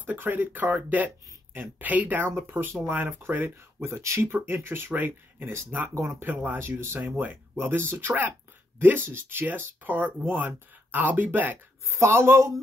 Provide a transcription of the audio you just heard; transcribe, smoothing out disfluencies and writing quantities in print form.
The credit card debt and pay down the personal line of credit with a cheaper interest rate, and it's not going to penalize you the same way. Well, this is a trap. This is just part one. I'll be back. Follow me.